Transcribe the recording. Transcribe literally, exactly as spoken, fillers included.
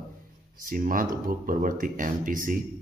सीमांत उपभोग प्रवृत्ति M P C.